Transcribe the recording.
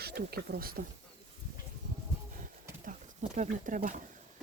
Штуки просто. Так, тут, напевне, треба.